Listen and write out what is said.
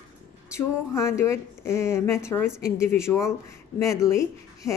200 meters individual medley.